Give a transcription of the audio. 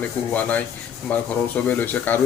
একো হোৱা নাই, আমাৰ ঘৰৰ চবেই লৈছে, কাৰো।